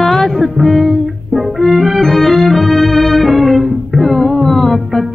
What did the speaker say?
रास्ते। क्यों आफत।